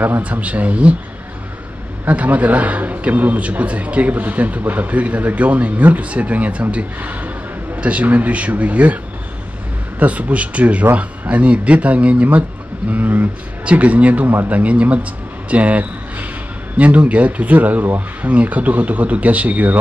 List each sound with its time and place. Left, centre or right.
0.2 s a man's voice: right
2.0 s a man's voice: right
12.9 s a man's voice: right
18.3 s a man's voice: right